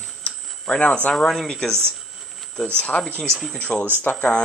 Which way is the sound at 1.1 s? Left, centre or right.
Centre.